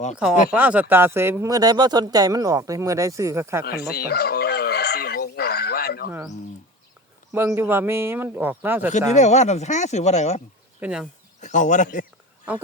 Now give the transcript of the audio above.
เขาออกลาวสตาร์เสยเมื่อใดบ่สนใจมันออกเลยเมื่อใดซื้อคักๆคันบ่ไป 4 เออ46ห่วงว่าเนาะ เบิ่งอยู่ว่าแม่มันออกลาวสตาร์ คือที่ได้ว่านั่นหาซื้อบ่ได้วะ เป็นหยัง เขาบ่ได้ เอา